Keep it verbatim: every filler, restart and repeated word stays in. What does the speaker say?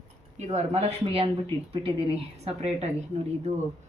ಇದು ವರಮಹಾಲಕ್ಷ್ಮಿಗೆ ಅಂದ್ಬಿಟ್ಟು ಇಟ್ಬಿಟ್ಟಿದ್ದೀನಿ ಸಪ್ರೇಟಾಗಿ. ನೋಡಿ, ಇದು.